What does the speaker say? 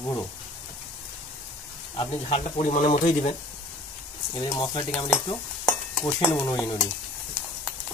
গুঁড়ো। আপনি ঝালটা পরিমাণের মতোই দিবেন। এবারে মশলাটিকে আমরা একটু কষিয়ে নেবো নড়িয়ে নড়িয়ে।